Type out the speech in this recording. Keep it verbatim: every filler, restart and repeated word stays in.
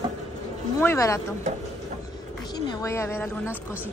Muy barato. Aquí me voy a ver algunas cositas.